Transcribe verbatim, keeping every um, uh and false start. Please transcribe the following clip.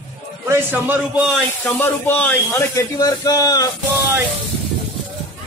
अरे शंभर रुपये, शंभर रुपये. अरे केटी मार्का रुपये.